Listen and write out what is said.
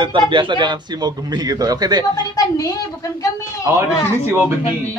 Terbiasa dengan Simo Gemi gitu. Oke deh. Siwo Beni, bukan Gemi. Oh, di sini Siwo Beni.